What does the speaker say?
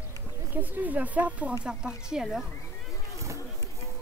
Qu'est-ce que je dois faire pour en faire partie alors?